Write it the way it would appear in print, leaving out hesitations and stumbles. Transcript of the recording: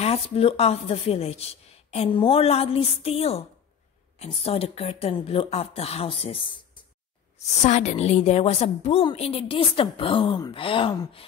Hats blew off the village, and more loudly still, and so the curtain blew off the houses. Suddenly there was a boom in the distance, boom, boom.